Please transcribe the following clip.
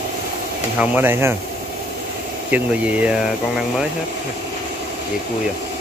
Anh Hồng ở đây ha. Chân là gì con năng mới hết. Về cui rồi.